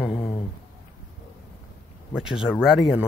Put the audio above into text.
Which is a Radian.